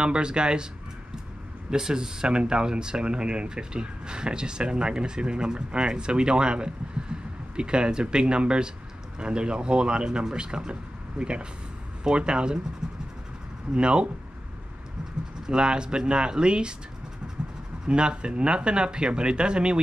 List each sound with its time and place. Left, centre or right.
0.0 s speech: right
1.8 s speech: centre
2.2 s speech: right
12.8 s vehicle: right
13.7 s speech: right
15.4 s speech: right
17.8 s speech: right